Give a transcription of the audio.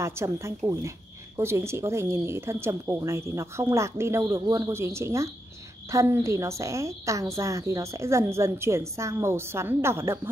Trầm thanh củi này. Cô chú anh chị có thể nhìn những cái thân trầm cổ này thì nó không lạc đi đâu được luôn cô chú anh chị nhé. Thân thì nó sẽ càng già thì nó sẽ dần dần chuyển sang màu xoắn đỏ đậm.